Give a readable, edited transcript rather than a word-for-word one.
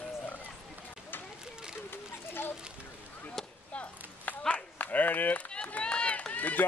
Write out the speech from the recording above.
There it is. Good job.